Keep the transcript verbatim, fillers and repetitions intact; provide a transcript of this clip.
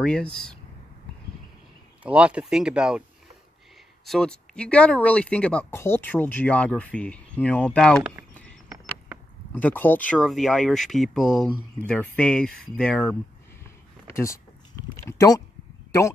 Areas. A lot to think about. So it's you got to really think about cultural geography, you know, about the culture of the Irish people, their faith, their just don't don't.